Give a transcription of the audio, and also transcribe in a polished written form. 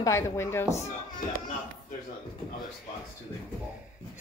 By the windows. No, yeah, not, there's other spots too they can fall.